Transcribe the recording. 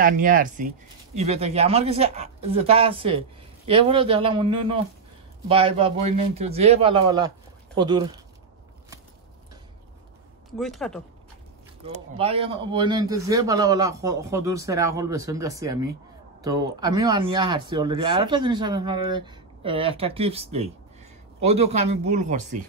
আনিয়া আসছি ইবে থাকি। আমার কাছে যেটা আছে, এরপরে দেখলাম অন্য অন্য ভাই বা বইনাইন্তে যে বালা বালা কদুর গুইত কাটো। ভাই বইনাইন্তে যে বালা বালা কদুর চেরা অকল বেচইন দেখছি আমি, তো আমিও আনিয়া হারছি অলরেডি। আর একটা জিনিস আমি আপনারে একটা টিপস দেই, ওই দেখো আমি ভুল করছি।